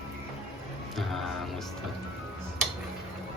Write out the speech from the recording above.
हा, मस्त.